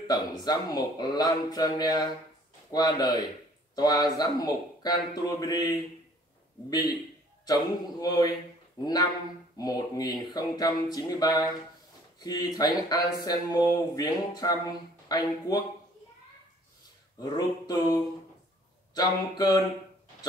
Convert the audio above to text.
Tổng giám mục Lanfranc qua đời, tòa giám mục Canterbury bị chống ngôi năm 1093 khi Thánh Anselmo viếng thăm Anh quốc. Ruptu trong cơn.